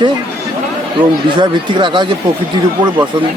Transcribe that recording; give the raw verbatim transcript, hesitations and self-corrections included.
এবং বিষয়ভিত্তিক রাখা হয়েছে প্রকৃতির উপরে বসন্ত।